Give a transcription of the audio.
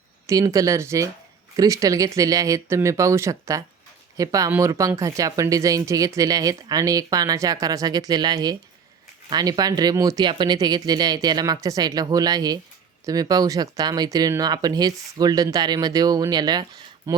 तीन कलरचे क्रिस्टल घेतलेले आहेत, तुम्ही पाहू शकता. हे पहा, मोरपंखाचे आपण डिझाईनचे घेतलेले आहेत आणि एक पानाच्या आकाराचा घेतलेला आहे आणि पांढरे मोती आपण येथे घेतलेले आहेत. याला मागच्या साईडला होल आहे, तुम्ही पाहू शकता मैत्रिणींनो. आपण हेच गोल्डन तारेमध्ये ओवून याला.